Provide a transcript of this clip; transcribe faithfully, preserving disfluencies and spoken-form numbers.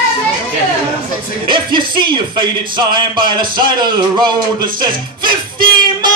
If you see a faded sign by the side of the road that says fifteen miles.